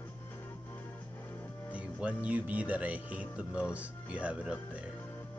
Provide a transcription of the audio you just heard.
The one UB that I hate the most, you have it up there.